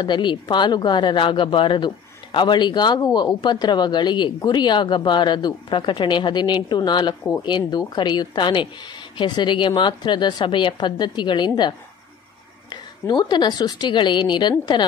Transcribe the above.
ಪಾಲುಗಾರರಾಗಬಾರದು, ಅವಳಿಗಾಗುವ ಉಪದ್ರವಗಳಿಗೆ ಗುರಿಯಾಗಬಾರದು. ಪ್ರಕಟಣೆ 18:4 ಎಂದು ಕರೆಯುತ್ತಾನೆ. ಹೆಸರಿಗೆ ಮಾತ್ರದ ಸಭೆಯ ಪದ್ಧತಿಗಳಿಂದ ನೂತನ ಸೃಷ್ಟಿಗಳೇ ನಿರಂತರ.